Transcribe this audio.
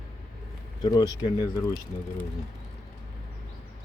Трошки незручно, друзі.